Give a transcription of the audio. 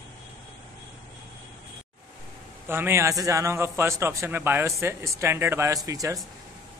तो हमें यहाँ से जाना होगा फर्स्ट ऑप्शन में बायोस से standard BIOS features.